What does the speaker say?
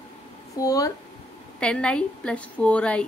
4 10i plus 4i.